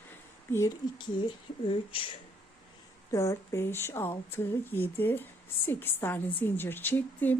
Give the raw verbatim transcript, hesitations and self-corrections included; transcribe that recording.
bir, iki, üç, dört, beş, altı, yedi, sekiz tane zincir çektim.